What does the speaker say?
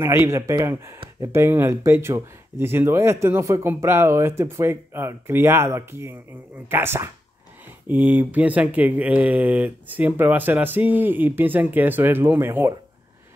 Ahí se pegan el pecho diciendo: "Este no fue comprado, este fue criado aquí en casa". Y piensan que siempre va a ser así y piensan que eso es lo mejor.